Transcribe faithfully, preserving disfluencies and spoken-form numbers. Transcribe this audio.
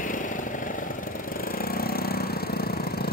(no speech)